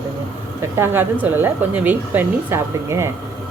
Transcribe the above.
Set ஆகாதுன்னு சொல்லலை, கொஞ்சம் வெயிட் பண்ணி சாப்பிடுங்க.